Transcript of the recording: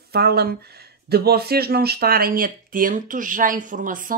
Fala-me de vocês não estarem atentos à informação.